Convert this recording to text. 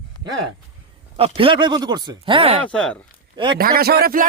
হ্যাঁ, আর ফ্ল্যাট ভাই বন্ধ করছে। হ্যাঁ স্যার। ঢাকা শহরে ফ্ল্যাট।